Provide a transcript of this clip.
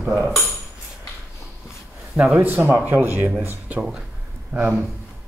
Birth. Now, there is some archaeology in this talk.